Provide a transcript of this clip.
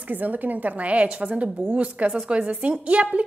Pesquisando aqui na internet, fazendo busca, essas coisas assim, e aplicando.